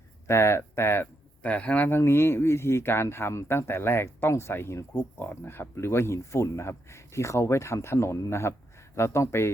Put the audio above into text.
แต่ทั้งนั้นทั้งนี้วิธีการทำตั้งแต่แรกต้องใส่หินคลุกก่อนนะครับ หรือว่าหินฝุ่นนะครับ ที่เขาไว้ทำถนนนะครับ เราต้องไป